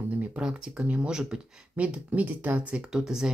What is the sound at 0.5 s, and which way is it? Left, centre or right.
Speech, centre.